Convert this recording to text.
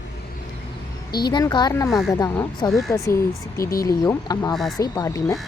இதன் காரணமாக தான் சதுர்த்தசி திதியிலையும் அமாவாசை, பாட்டிமை.